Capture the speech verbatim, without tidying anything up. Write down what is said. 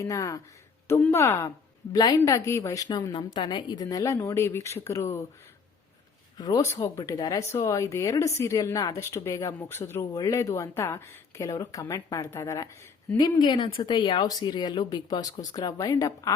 ತುಂಬಾ ಬ್ಲೈಂಡ್ ಆಗಿ ವೈಷ್ಣವ್ ನಂಬ್ತಾನೆ. ಇದನ್ನೆಲ್ಲ ನೋಡಿ ವೀಕ್ಷಕರು ರೋಸ್ ಹೋಗ್ಬಿಟ್ಟಿದ್ದಾರೆ. ಸೊ ಇದೆರಡು ಸೀರಿಯಲ್ನ ಆದಷ್ಟು ಬೇಗ ಮುಗಿಸಿದ್ರು ಒಳ್ಳೇದು ಅಂತ ಕೆಲವರು ಕಮೆಂಟ್ ಮಾಡ್ತಾ ಇದ್ದಾರೆ. ನಿಮ್ಗೆ ಏನನ್ಸುತ್ತೆ? ಯಾವ ಸೀರಿಯಲ್ಲು ಬಿಗ್ ಬಾಸ್ಗೋಸ್ಕರ ವೈಂಡ್ ಅಪ್?